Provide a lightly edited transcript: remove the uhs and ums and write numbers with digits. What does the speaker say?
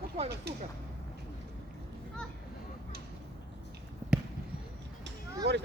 Спокійно, супер. Егорыч.